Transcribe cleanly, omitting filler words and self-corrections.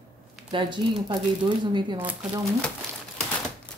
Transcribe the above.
Dadinho, paguei R$ 2,99 cada um.